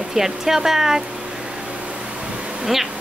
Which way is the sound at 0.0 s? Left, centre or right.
Centre.